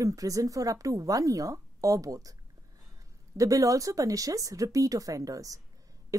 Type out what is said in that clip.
Imprisoned for up to 1 year or both. The bill also punishes repeat offenders. If